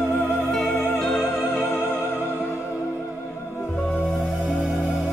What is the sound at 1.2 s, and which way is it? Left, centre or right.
Music, left.